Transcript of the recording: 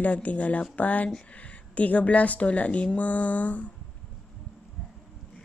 Tinggal 8. 13 tolak 5.